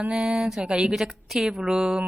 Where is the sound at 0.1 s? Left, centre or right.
Centre.